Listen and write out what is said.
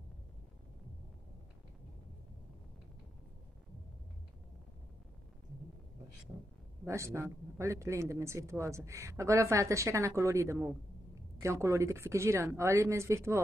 Bastante. Bastante. Olha que linda, minhas virtuosas. Agora vai até chegar na colorida, amor. Tem uma colorida que fica girando. Olha, minhas virtuosas.